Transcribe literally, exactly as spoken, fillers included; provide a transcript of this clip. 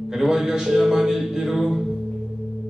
Kariwaigashiamani iru.